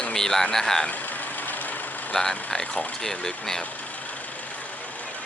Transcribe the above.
มีร้านอาหาร ร้านขายของที่ระลึกเนี่ยครับ